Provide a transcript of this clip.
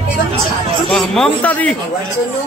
বাহ, মমতা দি।